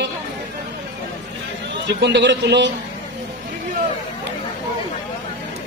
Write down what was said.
চোখ বন্ধ করে তুলো।